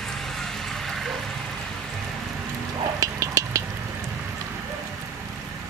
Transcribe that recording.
(no speech)